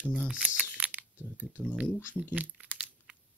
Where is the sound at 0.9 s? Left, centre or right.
Right.